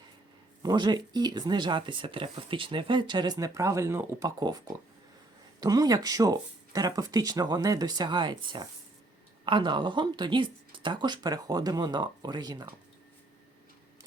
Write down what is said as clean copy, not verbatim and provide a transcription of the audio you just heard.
Може і знижатися терапевтичний ефект через неправильну упаковку. Тому, якщо терапевтичного не досягається аналогом, тоді також переходимо на оригінал.